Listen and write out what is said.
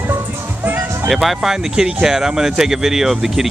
If I find the kitty cat, I'm going to take a video of the kitty